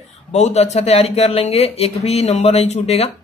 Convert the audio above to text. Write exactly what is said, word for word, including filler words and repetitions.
बहुत अच्छा तैयारी कर लेंगे, एक भी नंबर नहीं छूटेगा।